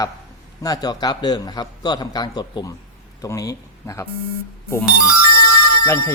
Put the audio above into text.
หน้าจอกราฟเดิมนะครับ ก็ทำการกดปุ่มตรงนี้นะครับ ปุ่ม แว่นข